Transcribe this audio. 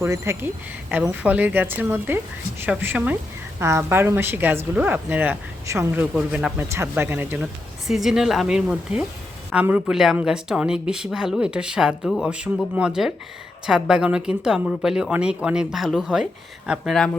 করে থাকি এবং ফলের গাছের মধ্যে সবসময় 12 মাসি গাছগুলো আপনারা সংগ্রহ করবেন আপনার ছাদ বাগানের জন্য। সিজনাল আমের মধ্যে আমরুপালি আম গাছটা অনেক বেশি ভালো, এটার স্বাদও অসম্ভব মজার। ছাদ বাগানও কিন্তু আমরুপালি অনেক অনেক ভালো হয়। আপনারা।